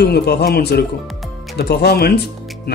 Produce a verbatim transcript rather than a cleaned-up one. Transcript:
இவங்க பர்ஃபார்மன்ஸ் இருக்கும். இந்த பர்ஃபார்மன்ஸ்.